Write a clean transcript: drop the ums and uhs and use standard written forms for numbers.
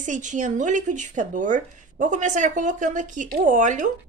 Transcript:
Receitinha no liquidificador. Vou começar colocando aqui o óleo.